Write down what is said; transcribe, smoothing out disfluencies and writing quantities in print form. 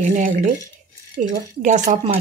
ಏನೇ ಆಗಲಿ. ಈಗ ಗ್ಯಾಸ್ ಆಫ್ ಮಾಡಿ.